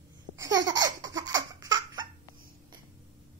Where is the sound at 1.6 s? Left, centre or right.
Centre.